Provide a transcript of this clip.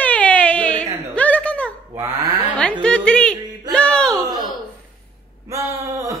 Blow the candle. Blow the candle. One, 1, 2, 3, blow! Mo!